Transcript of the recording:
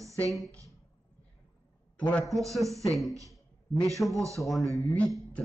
5. Pour la course 5, mes chevaux seront le 8,